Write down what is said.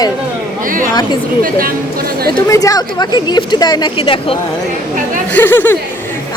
আকিজ গ্রুপের। তুমি যাও, তোমাকে গিফট দেয় নাকি দেখো।